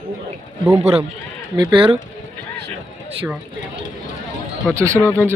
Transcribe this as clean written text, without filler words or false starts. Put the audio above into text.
భూంపురం. మీ పేరు? శివ. చూస్తున్నా ఫ్రెండ్స్.